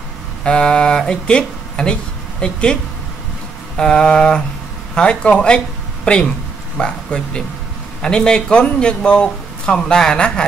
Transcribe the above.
X គីបអានេះ x គីបហើយកុស x ព្រីមបាទកុស x ព្រីមអានេះមេគុណយើងបូកធម្មតាណា។